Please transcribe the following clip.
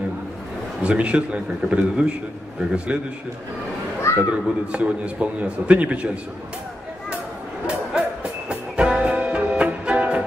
Замечательная, как и предыдущая, как и следующая, которые будут сегодня исполняться. Ты не печалься.